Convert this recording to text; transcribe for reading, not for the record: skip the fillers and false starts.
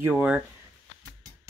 Your.